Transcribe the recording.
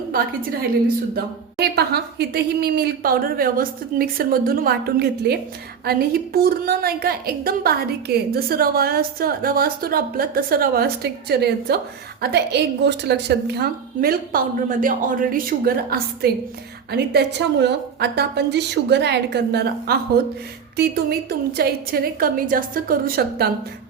बाकीची राहिलेली सुद्धा. हे पहा, इथेही मी मिल्क पावडर व्यवस्थित मिक्सरमधून वाटून घेतली आणि ही पूर्ण नाही का एकदम बारीक आहे. जसं रवा असतो ना आपला, तसं रवा टेक्स्चर याचं. आता एक गोष्ट लक्षात घ्या, मिल्क पावडरमध्ये ऑलरेडी शुगर असते आणि त्याच्यामुळं आता आपण जी शुगर ॲड करणार आहोत ती तुम्ही तुमच्या इच्छेने कमी जास्त करू शकता.